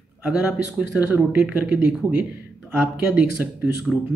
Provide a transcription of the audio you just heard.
अगर आप इसको इस तरह से रोटेट करके देखोगे तो आप क्या देख सकते हो इस ग्रुप में?